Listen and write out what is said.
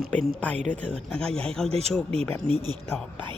เป็นไปด้วยเถิดนะคะ อย่าให้เขาได้โชคดีแบบนี้อีกต่อไป